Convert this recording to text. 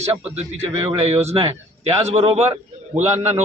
अशा पद्धतीच्या वेगवेगळ्या योजना आहे. त्याचबरोबर मुलांना.